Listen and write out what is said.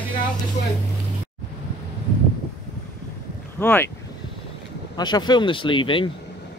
Right, I shall film this leaving.